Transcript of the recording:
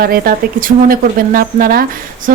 পারে, তাতে কিছু মনে করবেন না আপনারা। সো।